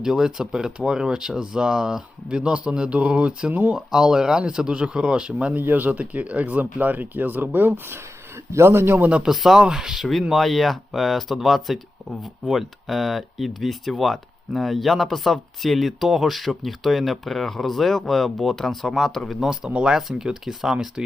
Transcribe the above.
Ділиться перетворювач за відносно недорогу ціну, але реально це дуже хороший. У мене є вже такий екземпляр, який я зробив. Я на ньому написав, що він має 120 вольт і 200 Вт. Я написав цілі того, щоб ніхто і не перегрузив, бо трансформатор відносно малесенький, такий самий стоїть.